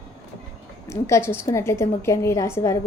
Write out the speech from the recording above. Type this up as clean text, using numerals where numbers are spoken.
ఇంకా చూసుకున్నట్లయితే ముఖ్యంగా ఈ రాశి వారు.